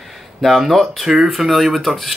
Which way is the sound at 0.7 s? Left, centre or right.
Centre.